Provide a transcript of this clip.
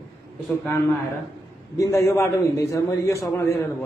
यसो कानमा आएर बिन्दा यो बाटोमा हिँड्दैछ, मैले यो सपना देखेर।